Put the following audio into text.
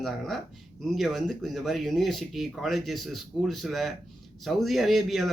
இருந்தாங்கன்னா இங்கே வந்து இந்த மாதிரி யூனிவர்சிட்டி, காலேஜஸ், ஸ்கூல்ஸில் சவுதி அரேபியாவில்.